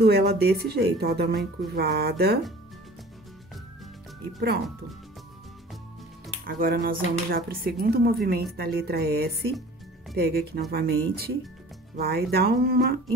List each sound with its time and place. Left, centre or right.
0.0 s speech: right
6.4 s speech: right